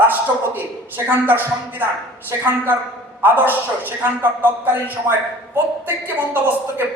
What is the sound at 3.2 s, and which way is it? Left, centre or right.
A woman's voice, right.